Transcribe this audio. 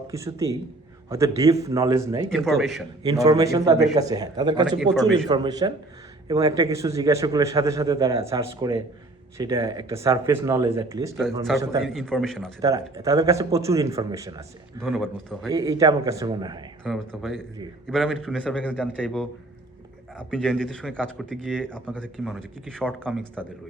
কিছুতেই হয়তো deep knowledge নাই, Information. Information তাদের কাছে, হ্যাঁ, তাদের কাছে অনেক প্রচুর information। Information এবং একটা কিছু জিজ্ঞাসা করলে সাথে সাথে তারা সার্চ করে সেটা একটা surface knowledge at least information আছে। তাদের কাছে প্রচুর ইনফরমেশন আছে। ধন্যবাদ মোস্তফা ভাই। এইটা আমার কাছে মনে হয়। ধন্যবাদ মোস্তফা ভাই। এবার আমি একটু নেসার ভাইয়ের কাছে জানতে চাইবো, আপনি জেনজিদের সঙ্গে কাজ করতে গিয়ে আপনার কাছে কি মনে হচ্ছে, কি কি শর্ট কামিংস তাদের রয়েছে?